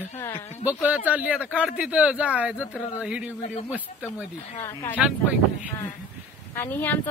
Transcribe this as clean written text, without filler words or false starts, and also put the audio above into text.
बकळा चालली आता, काढते तर जाय जत्रा हिडिओ बिडिओ मस्त मध्ये छान पैकी. आणि हे आमचा.